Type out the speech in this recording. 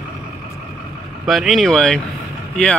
But anyway, yeah,